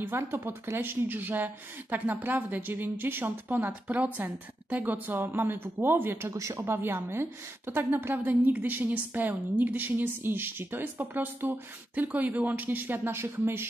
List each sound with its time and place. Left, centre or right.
0.0 s a woman's voice: right
6.3 s speech: right
6.6 s a woman's voice: right